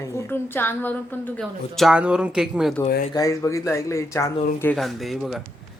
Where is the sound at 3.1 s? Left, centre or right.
Centre.